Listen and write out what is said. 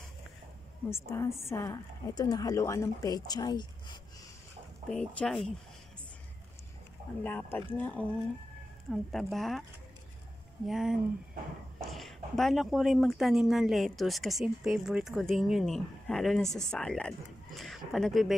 Mustasa. Ito, nahaluan ng pechay. Pechay. Ang lapad niya, oh. Ang taba. Yan. Balak ko rin magtanim ng lettuce kasi favorite ko din yun eh. Lalo na sa salad. Pag nagbe